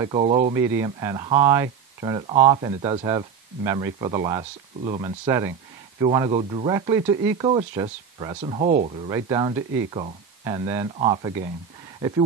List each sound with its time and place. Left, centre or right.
0.0 s speech: centre